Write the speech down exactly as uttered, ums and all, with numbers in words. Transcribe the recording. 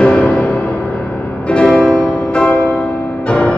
(no speech)